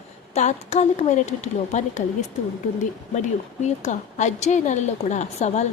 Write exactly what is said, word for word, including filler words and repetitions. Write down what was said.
తాత్కాలికమైనటువంటి లోపాన్ని కలిగిస్తూ ఉంటుంది. మరియు మీ యొక్క అధ్యయనాలలో కూడా సవాళ్ళు.